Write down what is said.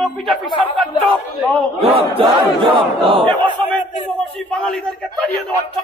BJP সরকার জবাব দাও, জবাব চাই, জবাব দাও। অসমের পূর্ববাসী বাঙালিদেরকে তাড়িয়ে দেওয়ার।